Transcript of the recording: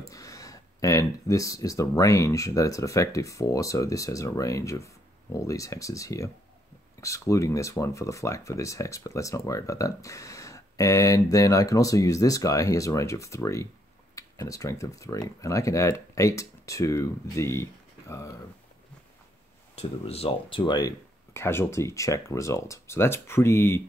And this is the range that it's effective for. So this has a range of all these hexes here, excluding this one for the flak for this hex, but let's not worry about that. And then I can also use this guy. He has a range of 3 and a strength of 3. And I can add 8 to the result, to a casualty check result. So that's pretty